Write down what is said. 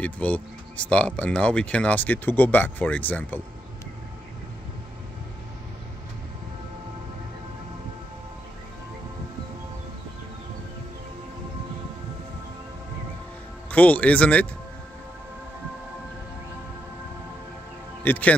It will stop, and now we can ask it to go back, for example. Cool, isn't it? It can